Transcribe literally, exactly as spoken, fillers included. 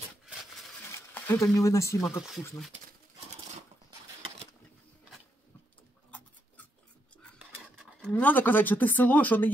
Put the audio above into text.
Это невыносимо, как вкусно. Не надо казать, що ти село, що не.